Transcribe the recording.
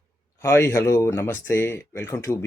Hi, hello, నమస్తే. Welcome to.